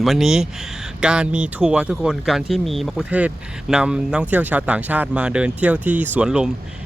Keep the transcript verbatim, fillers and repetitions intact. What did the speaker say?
วันนี้ การมีทัวร์ทุกคนการที่มีมัคคุเทศก์นำนักท่องเที่ยวชาวต่างชาติมาเดินเที่ยวที่สวนลุม